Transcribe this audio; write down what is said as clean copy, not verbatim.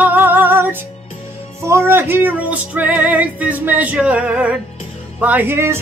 For a hero's strength is measured by his